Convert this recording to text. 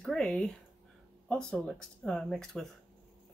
Gray, also mixed with